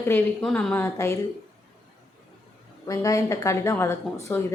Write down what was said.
கிரேவிக்கும் நம்ம தயிர், வெங்காயம், தக்காளி தான் வதக்குவோம். ஸோ இதை.